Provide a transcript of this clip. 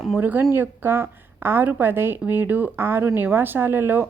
మురుగన్ యొక్క ఆరుపదై వీడు 6 నివాసాలలో.